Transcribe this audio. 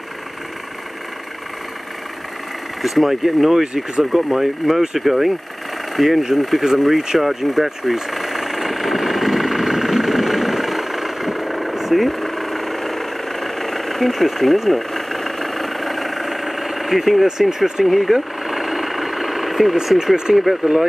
This might get noisy because I've got my motor going, the engine, because I'm recharging batteries. See? Interesting, isn't it? Do you think that's interesting, Hugo? Do you think that's interesting about the light?